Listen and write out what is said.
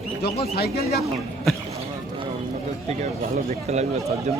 যখন সাইকেল যাচ্ছে। অন্যদের থেকে ভালো দেখতে লাগবে তার জন্য।